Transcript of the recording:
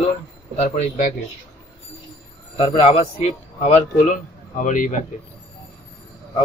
তারপরে এই ব্র্যাকেট, তারপরে আবার শিফট, আবার কোলন, আবার এই ব্র্যাকেট।